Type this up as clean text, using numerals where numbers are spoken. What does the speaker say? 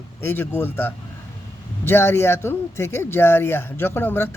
এই যে গোলতা, জারিয়াতুন থেকে জারিয়া। যখন আমরা